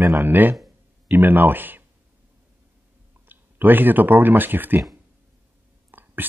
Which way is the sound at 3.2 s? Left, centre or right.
Right.